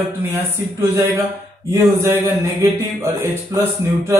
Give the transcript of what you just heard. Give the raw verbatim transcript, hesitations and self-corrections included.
Electron यहाँ shift हो जाएगा, ये हो जाएगा नेगेटिव और H plus neutral.